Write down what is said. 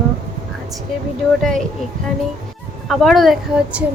আজকের ভিডিওটা এখানেই, আবারও দেখা হচ্ছে।